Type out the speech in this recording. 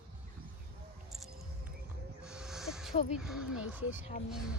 ছবি তুলি নেই সে সামনে।